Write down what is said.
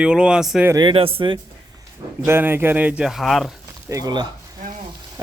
Yellow আছে, red আছে, দেন এখানে এই যে হার এগুলা।